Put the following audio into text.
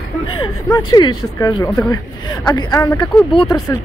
Ну, а что я еще скажу? Он такой, а на какую бы отрасль